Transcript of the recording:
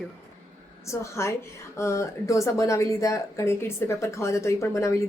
સો હાય, ઢોસા બનાવી લીધા, કારણ કે કિડ્સને પેપર ખાવા હતા તો એ પણ બનાવી લીધા.